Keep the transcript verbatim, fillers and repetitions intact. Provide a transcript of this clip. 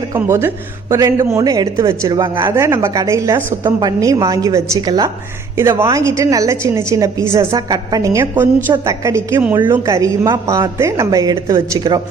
இருக்கும்போது ஒரு ரெண்டு மூணு எடுத்து வச்சுருவாங்க. அதை நம்ம கடையில் சுத்தம் பண்ணி வாங்கி வச்சுக்கலாம். இதை வாங்கிட்டு நல்லா சின்ன சின்ன பீசஸாக கட் பண்ணிங்க. கொஞ்சம் தக்கடிக்கு முள்ளும் கறியுமா பார்த்து நம்ம எடுத்து வச்சுக்கிறோம்.